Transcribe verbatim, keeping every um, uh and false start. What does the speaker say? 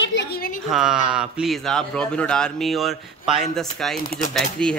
हाँ प्लीज़ आप Robin Hood army और पाई in the sky इनकी जो बेकरी है।